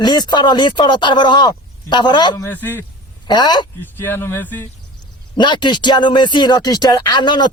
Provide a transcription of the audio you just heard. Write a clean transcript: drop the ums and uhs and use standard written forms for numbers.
List ফরো, list ফরো, তারপরে হ। তারপরে? মেসি। হ্যাঁ? Cristiano Messi. না, ক্রিস্টিয়ানো মেসি ন, ক্রিস্টিয়ানো, আর ন, ন,